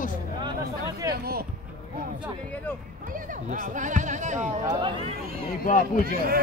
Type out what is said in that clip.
Vieni qua, Puge.